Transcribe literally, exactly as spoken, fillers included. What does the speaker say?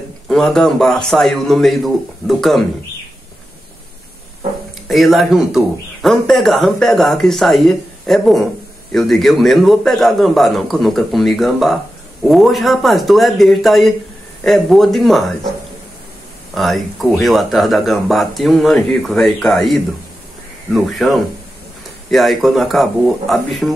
Uma gambá saiu no meio do, do caminho. Ele lá juntou. Vamos pegar, vamos pegar, que isso aí é bom. Eu digo, eu mesmo não vou pegar gambá não, que eu nunca comi gambá. Hoje, rapaz, tu é besta aí, é boa demais. Aí correu atrás da gambá, tinha um angico velho caído no chão. E aí quando acabou, a bicha